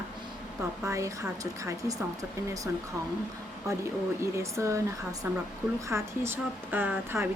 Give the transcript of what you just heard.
ต่อไปค่ะจุดขายที่ 2 จะเป็นในส่วนของ Audio Eraser นะคะสำหรับคุณลูกค้าที่ชอบถ่าย